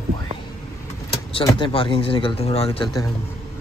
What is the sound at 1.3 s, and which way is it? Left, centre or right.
Speech, centre.